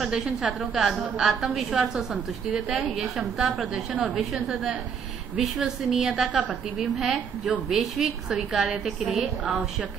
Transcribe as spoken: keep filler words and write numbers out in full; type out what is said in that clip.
प्रदर्शन छात्रों का आत्मविश्वास और संतुष्टि देता है। यह क्षमता प्रदर्शन और विश्वसनीयता का प्रतिबिंब है जो वैश्विक स्वीकार्यता के लिए आवश्यक।